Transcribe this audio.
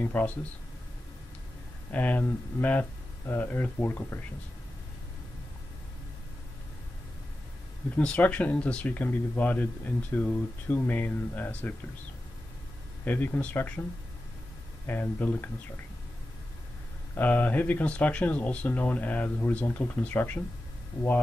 Process and mass earthwork operations. The construction industry can be divided into two main sectors: heavy construction and building construction. Heavy construction is also known as horizontal construction, while